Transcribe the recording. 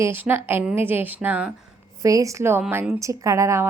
చేసినా ఎన్ని చేసినా ఫేస్లో మంచి కళ రావాలి.